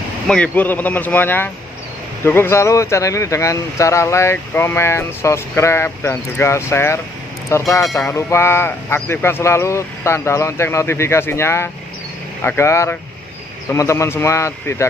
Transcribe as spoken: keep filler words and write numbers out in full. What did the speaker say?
Menghibur teman-teman semuanya. Dukung selalu channel ini dengan cara like, comment, subscribe, dan juga share. Serta jangan lupa aktifkan selalu tanda lonceng notifikasinya agar teman-teman semua tidak